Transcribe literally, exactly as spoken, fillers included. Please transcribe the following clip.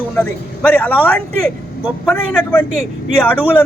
ఉన్నది. మరి అలాంటి గొప్పనైనటువంటి ఈ అడవులను.